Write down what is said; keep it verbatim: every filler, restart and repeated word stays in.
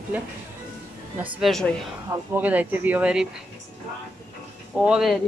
Na svežoj, ali pogledajte vi ove ribe. Ove ribe.